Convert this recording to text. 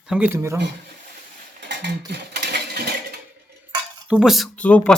थांब की तुम्ही राहून. तू बस, तुझा उपास.